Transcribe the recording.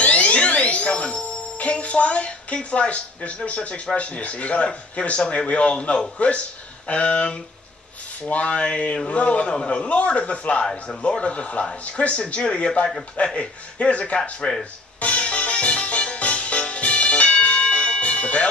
Julie's coming. King Fly? King Flies, there's no such expression, you see. You got to give us something that we all know. Chris? Fly. No, no, no. Lord of the Flies. The Lord of the Flies. Chris and Julie, you're back in play. Here's a catchphrase. The bell.